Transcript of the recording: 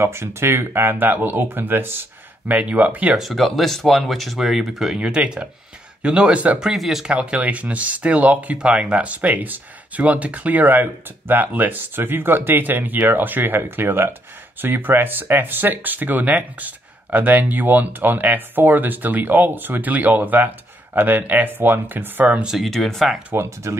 Option 2, and that will open this menu up here. So we've got list 1, which is where you'll be putting your data. You'll notice that a previous calculation is still occupying that space, so we want to clear out that list. So if you've got data in here, I'll show you how to clear that. So you press F6 to go next, and then you want on F4 this delete all, so we delete all of that, and then F1 confirms that you do in fact want to delete.